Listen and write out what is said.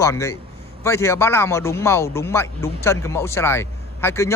Toàn Nghị. Vậy thì bác nào mà đúng màu, đúng mệnh, đúng chân cái mẫu xe này, hãy cứ nhấc.